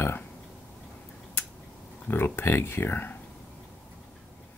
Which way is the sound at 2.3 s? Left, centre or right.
Left.